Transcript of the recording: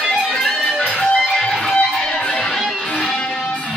(no speech)